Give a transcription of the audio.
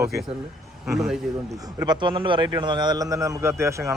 സീസണിൽ ഫുള്ള് തൈ ചെയ്തുകൊണ്ടിരിക്കും. ഒരു 10-12 വെറൈറ്റി ഉണ്ടെന്ന് പറഞ്ഞാൽ അതെല്ലാം തന്നെ നമുക്ക് അത്യാവശ്യം കാണാം.